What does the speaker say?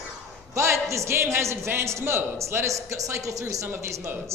But this game has advanced modes. Let us cycle through some of these modes.